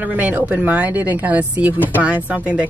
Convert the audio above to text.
Remain open-minded and kind of see if we find something that